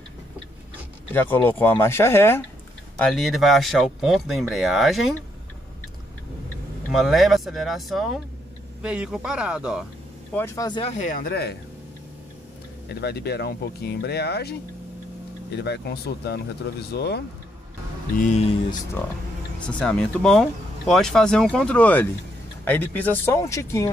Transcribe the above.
Já colocou a marcha ré. Ali ele vai achar o ponto da embreagem. Uma leve aceleração, veículo parado, ó. Pode fazer a ré, André. Ele vai liberar um pouquinho a embreagem. Ele vai consultando o retrovisor. Isso, ó. Distanciamento bom. Pode fazer um controle. Aí ele pisa só um tiquinho.